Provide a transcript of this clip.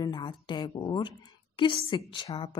नाथ टैगोर किस शिक्षा